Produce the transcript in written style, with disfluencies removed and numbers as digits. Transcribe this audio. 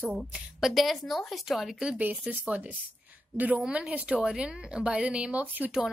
So, but there is no historical basis for this. The Roman historian by the name of Suetonius.